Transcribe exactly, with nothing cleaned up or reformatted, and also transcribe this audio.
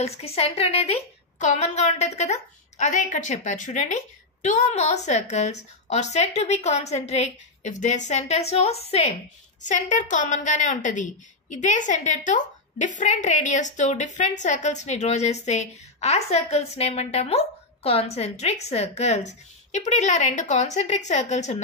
కి సెంటర్ అనేది కామన్గా ఉంటుంది కదా, అదే ఇక్కడ చెప్పారు చూడండి. Two more circles are said to be concentric if their centers are same. Center కామన్గానే ఉంటుంది. ఇదే సెంటర్తో డిఫరెంట్ రేడియస్తో డిఫరెంట్ సర్కిల్స్ని డ్రా చేస్తే ఆ సర్కిల్స్ని ఏమంటాము? Concentric circles. ఇప్పుడు ఇలా రెండు కాన్సెంట్రిక్ సర్కిల్స్ ఉన్నాయి.